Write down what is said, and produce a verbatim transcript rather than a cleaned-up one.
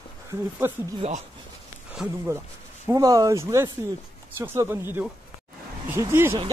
Des fois c'est bizarre. Donc voilà. Bon bah je vous laisse et sur ce, bonne vidéo. J'ai dit, j'ai regardé.